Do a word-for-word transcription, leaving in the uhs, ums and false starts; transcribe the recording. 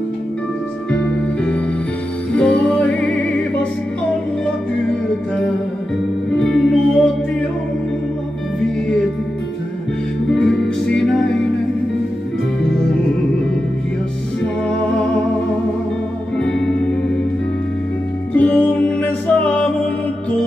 Taivas alla yötä, nuotiolla viettää, yksinäinen kulkija saa. Kunnes aamun.